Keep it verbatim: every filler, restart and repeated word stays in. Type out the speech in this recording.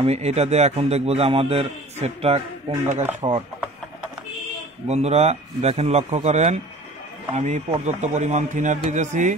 আমি এটা দিয়ে এখন দেখবো যে আমাদের সেটটা কোন জায়গায় শর্ট। বন্ধুরা দেখেন, লক্ষ্য করেন, আমি পর্যাপ্ত পরিমাণ থিনার দিতেছি।